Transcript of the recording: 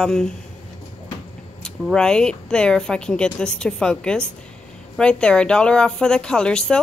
Right there, if I can get this to focus. Right there, $1 off for the Colorsil.